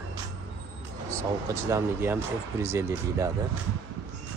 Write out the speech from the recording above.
Sovuqqa chidamligi ham F150 deyiladi.